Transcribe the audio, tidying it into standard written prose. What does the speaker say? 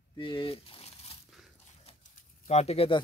تے کٹ کے تے۔